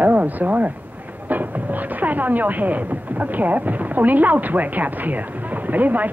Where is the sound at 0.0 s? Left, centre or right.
Right.